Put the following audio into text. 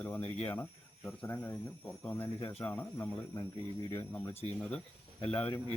വന്നിരിക്കുകയാണ്. ദർശനം കഴിഞ്ഞ് പുറത്തു വന്നതിന് ശേഷമാണ് നമ്മൾ നിങ്ങൾക്ക് ഈ വീഡിയോ നമ്മൾ ചെയ്യുന്നത്. എല്ലാവരും ഈ